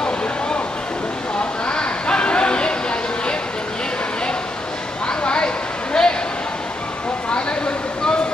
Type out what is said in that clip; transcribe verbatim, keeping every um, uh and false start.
นิ้วโป้งมือที่สองอ่าอย่างนี้อย่างนี้อย่างนี้อย่างนี้ วางไว้เท่ กดขวาได้มือต้น